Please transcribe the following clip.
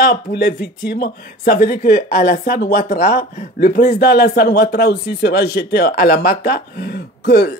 Pour les victimes, ça veut dire que Alassane Ouattara, le président Alassane Ouattara aussi sera jeté à la Maca, que